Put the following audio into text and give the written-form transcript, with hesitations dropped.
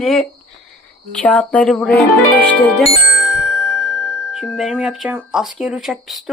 Kağıtları buraya birleştirdim. Şimdi benim yapacağım askeri uçak pisti.